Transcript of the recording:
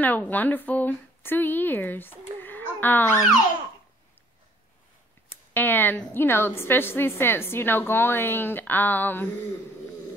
A wonderful 2 years. And, you know, especially since, you know, going